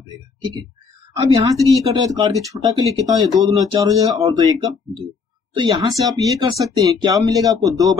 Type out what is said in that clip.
पड़ेगा, ठीक है। अब यहाँ से ये कट रहा है तो काट के छोटा के लिए कितना हो जाएगा, 2 दूना 4 हो जाएगा और 2 1 का 2। तो यहाँ से आप ये कर सकते हैं, क्या मिलेगा आपको 2।